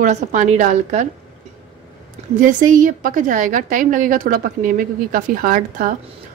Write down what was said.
थोड़ा सा पानी डालकर। जैसे ही ये पक जाएगा, टाइम लगेगा थोड़ा पकने में क्योंकि काफ़ी हार्ड था।